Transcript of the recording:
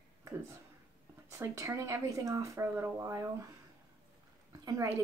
Because it's like turning everything off for a little while and writing.